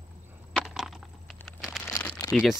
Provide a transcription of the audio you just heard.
You can